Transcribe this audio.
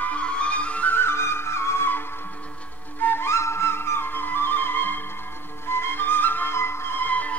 (no speech)